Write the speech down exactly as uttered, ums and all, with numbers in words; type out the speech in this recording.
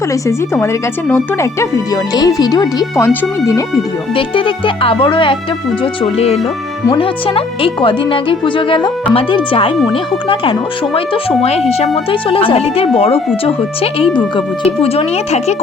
চলে এসেছি তোমাদের কাছে নতুন একটা ভিডিও নিয়ে। এই ভিডিওটি পঞ্চমী দিনের ভিডিও। দেখতে দেখতে আবারও একটা পুজো চলে এলো। মনে হচ্ছে না এই কদিন আগেই পুজো গেল। আমাদের যাই মনে হোক না কেন, সময় তো সময়ের হিসাব মতোই চলে যায়। বাঙালিদের বড় পুজো হচ্ছে এই দুর্গাপুজো। এই পুজো নিয়ে থাকে।